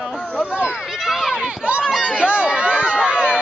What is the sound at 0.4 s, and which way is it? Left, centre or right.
Speech, right.